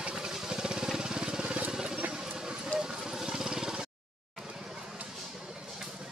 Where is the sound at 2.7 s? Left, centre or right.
Left.